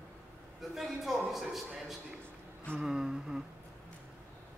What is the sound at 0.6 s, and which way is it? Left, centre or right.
A man's voice, centre.